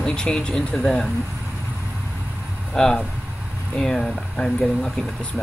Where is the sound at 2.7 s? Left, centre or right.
Centre.